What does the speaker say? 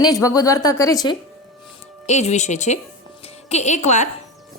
જ ભગવદ વાર્તા કરે છે એ જ વિષય છે કે એકવાર.